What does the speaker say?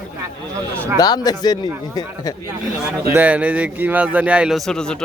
দাম দেখছেন নি? দেন এই যে কি মাছ জানি আইলো ছোট ছোট।